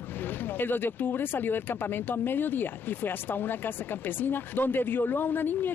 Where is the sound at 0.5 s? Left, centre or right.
Left.